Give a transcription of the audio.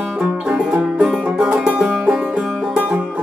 (no speech)